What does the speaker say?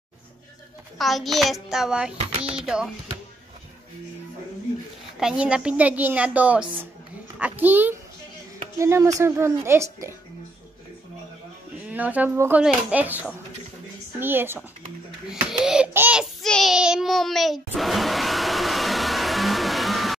Aquí está bajito. Gallina Pintadina 2. Aquí tenemos este. No tampoco de eso. Ni eso. Ese momento.